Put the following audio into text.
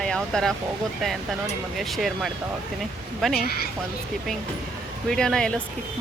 ಯಾವ ಥರ ಹೋಗುತ್ತೆ ಅಂತಲೂ ನಿಮಗೆ ಶೇರ್ ಮಾಡ್ತಾ ಹೋಗ್ತೀನಿ. ಬನ್ನಿ, ಒಂದು ಸ್ಕಿಪ್ಪಿಂಗ್ ವಿಡಿಯೋನ ಎಲ್ಲೂ ಸ್ಕಿಪ್.